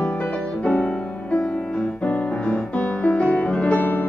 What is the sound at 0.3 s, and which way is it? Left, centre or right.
Music, centre.